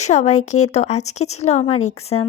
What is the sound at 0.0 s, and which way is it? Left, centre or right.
A woman's voice, left.